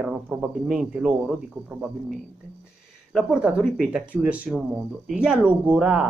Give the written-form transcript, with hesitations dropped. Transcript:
Erano probabilmente loro, dico probabilmente, l'ha portato, ripeto, a chiudersi in un mondo. Gli ha logorato.